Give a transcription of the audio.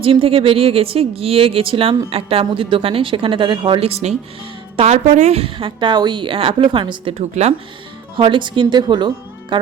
Gym থেকে বেরিয়ে গেছি, গিয়ে গেছিলাম একটা মুদির দোকানে, সেখানে তাদের হরলিক্স নেই। তারপরে একটা ওই অ্যাপোলো ফার্মেসিতে ঢুকলাম, হরলিক্স কিনতে হলো। কারণ।